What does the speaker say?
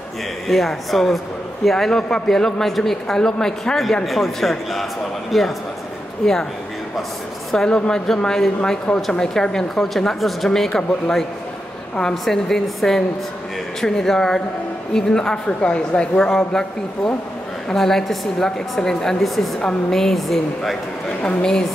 Yeah, so yeah, I love Papi. I love my Jamaica. I love my Caribbean culture. The last one, one of the last ones he did. Yeah. Real positive. So I love my culture, my Caribbean culture, not just Jamaica, but like St. Vincent, Trinidad, even Africa. It's like we're all black people, and I like to see black excellence, and this is amazing. Thank you, thank you. Amazing.